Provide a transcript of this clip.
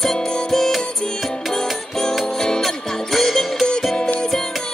착하게 하지 마요. 한 번 더 두근두근 되잖아.